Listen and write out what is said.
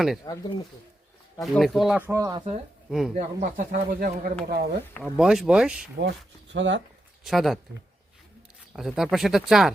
একদম নিখুঁত, একদম তলা সহ আছে। যে এখন বাচ্চা ছাড়া বসে এখন খালি মোটা হবে। বয়স? বয়স 6 দাঁত। 6 দাঁত। আচ্ছা, তারপর সেটা 4।